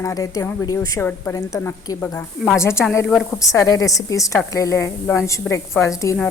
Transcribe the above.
आहे, तेव्हा व्हिडिओ शेवटपर्यंत नक्की बघा. माझ्या चॅनेलवर खूप साऱ्या रेसिपीज टाकलेल्या आहे. Lunch, breakfast, dinner.